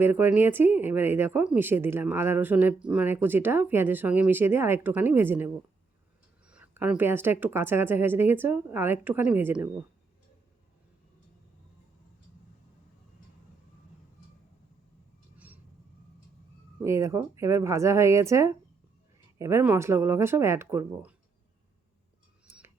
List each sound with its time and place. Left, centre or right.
0.0 s speech: centre
6.5 s speech: centre
16.8 s speech: centre
22.4 s a sound: centre